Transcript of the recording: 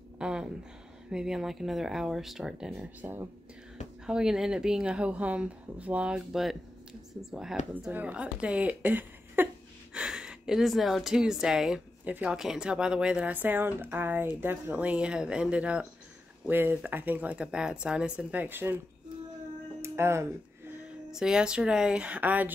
Maybe in like another hour start dinner. So probably gonna end up being a ho-hum vlog, but this is what happens when you're update. It is now Tuesday. If y'all can't tell by the way that I sound, I definitely have ended up with, I think, like a bad sinus infection. So yesterday I